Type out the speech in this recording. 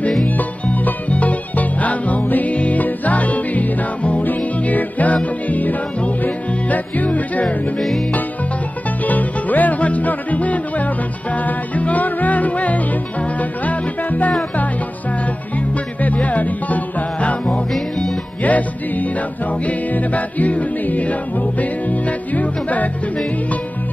Me. I'm lonely as I can be, and I'm wanting your company, and I'm hoping that you return to me. Well, what you gonna do when the well runs dry? You're gonna run away and hide. Well, I'll be right there by your side. For you, pretty baby, I'd even die. I'm walking, yes indeed, I'm talking about you and me, and I'm hoping that you'll come back to me.